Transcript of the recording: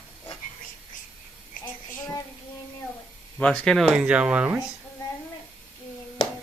Ayakkabıları giyiniyor bak. Başka ne oyuncağın varmış? Ayakkabılarını giyiniyor.